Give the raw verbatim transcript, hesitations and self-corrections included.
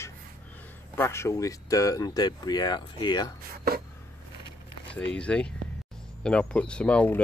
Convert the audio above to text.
Brush all this dirt and debris out of here. It's easy. Then I'll put some old